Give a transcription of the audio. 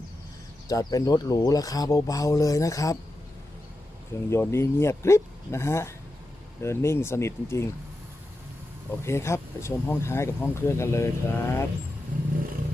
จัดเป็นรถหรูราคาเบาๆเลยนะครับ เครื่องยนต์นี่เงียบกริบนะฮะ เดินนิ่งสนิทจริงๆ โอเคครับ ไปชมห้องท้ายกับห้องเครื่องกันเลยครับ